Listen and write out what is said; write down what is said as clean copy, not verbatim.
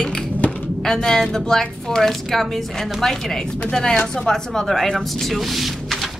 And then the Black Forest gummies and the Mike and Eggs. But then I also bought some other items too.